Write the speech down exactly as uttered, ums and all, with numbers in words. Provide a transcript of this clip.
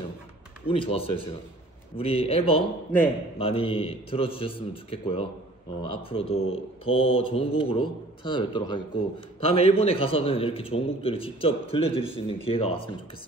운이 좋았어요, 제가. 우리 앨범 네. 많이 들어주셨으면 좋겠고요. 어, 앞으로도 더 좋은 곡으로 찾아뵙도록 하겠고, 다음에 일본에 가서는 이렇게 좋은 곡들을 직접 들려드릴 수 있는 기회가 왔으면 좋겠습니다.